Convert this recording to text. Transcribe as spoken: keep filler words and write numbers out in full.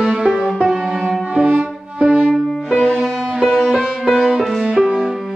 (no speech)